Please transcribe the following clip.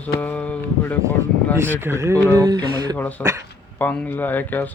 Video कॉलला नीट fit करू. Okay, म्हणजे थोडासा पांगला एक.